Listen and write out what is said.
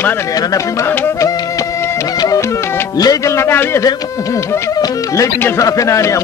Maɗa nde ena nafi ma. Leygel naɗa wiyete leygel ngel so a fenani a.